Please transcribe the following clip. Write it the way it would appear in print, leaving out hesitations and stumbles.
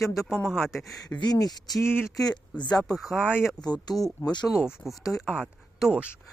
Допомагати. Він їх тільки запихає в оту мишоловку, в той ад. Тож,